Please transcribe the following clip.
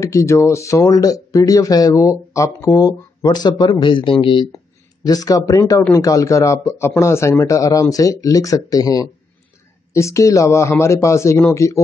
की जो sold PDF है वो आपको व्हाट्सएप पर भेज देंगे, जिसका प्रिंट आउट निकाल कर आप अपना असाइनमेंट आराम से लिख सकते हैं। इसके अलावा हमारे पास इग्नू की।